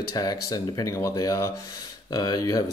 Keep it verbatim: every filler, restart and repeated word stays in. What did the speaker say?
Attacks, and depending on what they are, uh, you have a